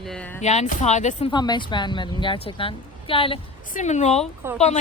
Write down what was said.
Yani sadesini falan ben hiç beğenmedim gerçekten. Yani cinnamon roll bana.